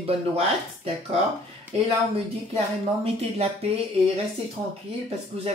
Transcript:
Bonne droite, d'accord? Et là, on me dit clairement, mettez de la paix et restez tranquille parce que vous avez